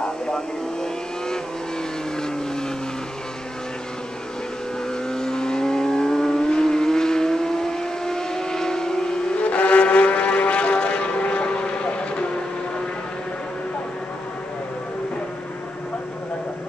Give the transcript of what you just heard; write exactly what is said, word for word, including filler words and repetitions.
エヴァンゲリオン。